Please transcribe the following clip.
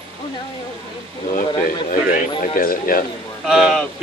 Okay, I get it, yeah.